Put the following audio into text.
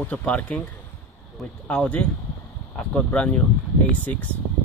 Auto parking with Audi. I've got brand new A6.